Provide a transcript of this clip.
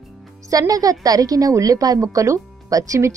సన్నగా తరిగిన ఉల్లిపాయ ముక్కలు, పచ్చిమిర్చి.